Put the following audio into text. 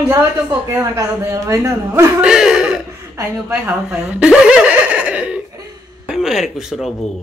Um dia ela vai ter um coqueiro na casa dela, mas ainda não. Aí meu pai rala pra ela. Vai, Maria, costurar o bolo.